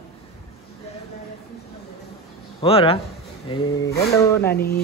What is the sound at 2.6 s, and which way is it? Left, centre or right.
A man's voice, centre.